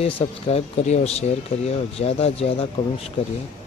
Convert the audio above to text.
Subscribe करिए और share करिए और ज़्यादा से ज़्यादा कमेंट्स करिए।